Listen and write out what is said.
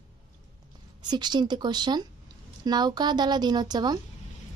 16th question, నౌకాదళ దినోత్సవం.